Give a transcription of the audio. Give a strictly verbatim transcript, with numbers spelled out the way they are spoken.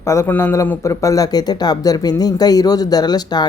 పదకొండు వందల ముప్పై రూపాయల దాకా అయితే టాప్ జరిపింది. ఇంకా ఈరోజు ధరలు స్టార్ట్.